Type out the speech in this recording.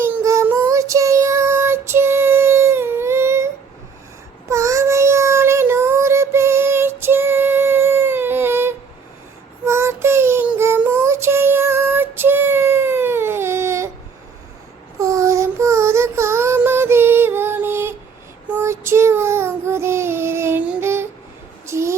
இங்க மூச்சையாச்சு, பாவையாலே 100 பேச்சு, வார்த்தை இங்க மூச்சையாச்சு. போதும் போதும் காமதேவனே, மூச்சு வாங்குதே ரெண்டு.